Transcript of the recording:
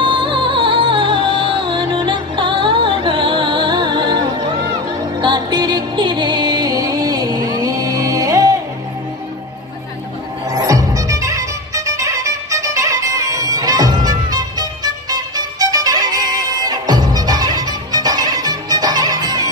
நான் உனக்காக காத்திருக்கிறேன்.